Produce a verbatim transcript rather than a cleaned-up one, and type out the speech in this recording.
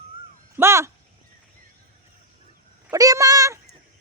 வா ஒடியம்மா.